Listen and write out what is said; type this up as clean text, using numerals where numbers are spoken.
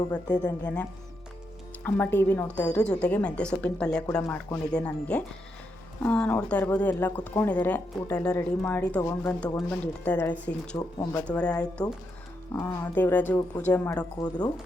ಬರ್ತಿದ್ದಂಗೆ ಅಮ್ಮ TV ನೋಡ್ತಾಯಿದ್ರು. ಜೊತೆಗೆ ಮೆಂತ್ಯ ಸೊಪ್ಪಿನ ಪಲ್ಯ ಕೂಡ ಮಾಡ್ಕೊಂಡಿದ್ದೆ ನನಗೆ. ನೋಡ್ತಾ ಇರ್ಬೋದು, ಎಲ್ಲ ಕುತ್ಕೊಂಡಿದ್ದಾರೆ. ಊಟ ಎಲ್ಲ ರೆಡಿ ಮಾಡಿ ತೊಗೊಂಡು ಬಂದು ಇಡ್ತಾ ಇದ್ದಾಳೆ ಸಿಂಚು. 9:30 ಆಯಿತು. ದೇವರಾಜು ಪೂಜೆ ಮಾಡೋಕ್ಕೆ ಹೋದರು.